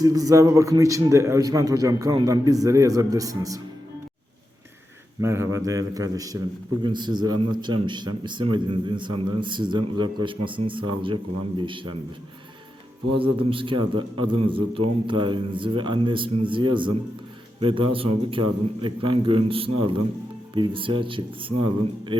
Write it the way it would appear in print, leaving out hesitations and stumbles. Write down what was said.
Yıldızlama bakımı için de Ercüment Hocam kanalından bizlere yazabilirsiniz. Merhaba değerli kardeşlerim. Bugün sizlere anlatacağım işlem istemediğiniz insanların sizden uzaklaşmasını sağlayacak olan bir işlemdir. Bu hazırladığımız kağıda adınızı, doğum tarihinizi ve anne isminizi yazın ve daha sonra bu kağıdın ekran görüntüsünü alın, bilgisayar çıktısını alın.